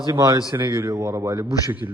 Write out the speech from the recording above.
Mahallesi'ne geliyor bu arabayla bu şekilde.